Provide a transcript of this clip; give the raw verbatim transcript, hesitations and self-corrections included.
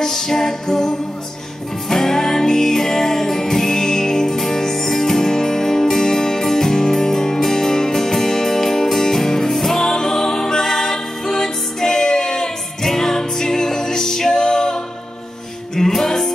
Shackles and find me at peace. Follow my footsteps down to the shore. There must